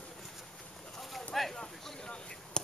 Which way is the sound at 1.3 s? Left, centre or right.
Centre.